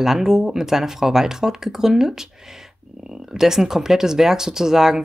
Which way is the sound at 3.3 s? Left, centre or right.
Centre.